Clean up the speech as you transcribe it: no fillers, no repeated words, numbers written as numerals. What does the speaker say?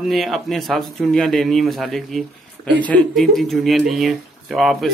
आपने अपने हिसाब से चुंडियाँ लेनी है मसाले की। रमशा ने 3-3 चुंडियाँ ली हैं, तो आप।